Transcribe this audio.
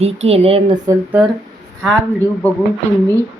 केले नसेल तर हा व्हिडिओ बघून तुम्ही.